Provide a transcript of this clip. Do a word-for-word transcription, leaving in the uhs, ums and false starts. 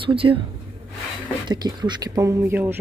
Посуде. Такие кружки, по-моему, я уже